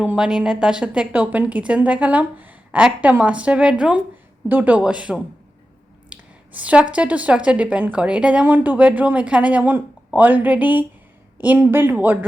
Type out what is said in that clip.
Room বানিয়ে নেয়। তার সাথে একটা ওপেন কিচেন দেখালাম, একটা মাস্টার বেডরুম, দুটো washroom. Structure to structure depend করে। এটা যেমন টু বেডরুম, এখানে যেমন already inbuilt wardrobe.